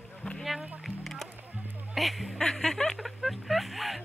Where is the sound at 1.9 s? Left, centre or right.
Centre.